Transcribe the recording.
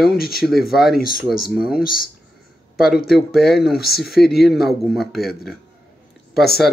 De te levar em suas mãos, para o teu pé não se ferir nalguma pedra. Passará.